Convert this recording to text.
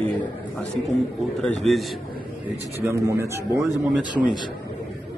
Assim como outras vezes, a gente tivemos momentos bons e momentos ruins.